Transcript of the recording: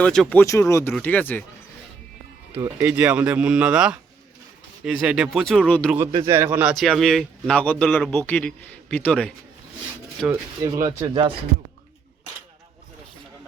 হচ্ছে প্রচুর রৌদ্র, ঠিক আছে। তো এই যে আমাদের মুন্নাদা এই সাইডে প্রচুর রৌদ্র করতেছে। আর এখন আছি আমি নাগরদোলার বকির ভিতরে। তো এগুলো হচ্ছে জাস্ট লুক।